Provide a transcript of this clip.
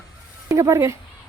இங்கே பாருங்க.